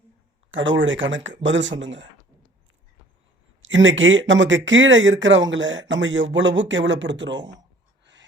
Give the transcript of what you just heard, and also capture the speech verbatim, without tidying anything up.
கடவுளுடைய கணக்கு. பதில் சொல்லுங்க. இன்னைக்கு நமக்கு கீழே இருக்கிறவங்கள நம்ம எவ்வளவு கேவலப்படுத்துகிறோம்.